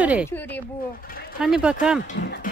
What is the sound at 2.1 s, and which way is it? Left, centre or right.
Speech, left.